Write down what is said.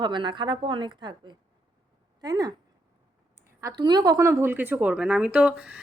হবে না, খারাপও অনেক থাকবে, তাই না? আর তুমিও কখনো ভুল কিছু করবে না। আমি তো।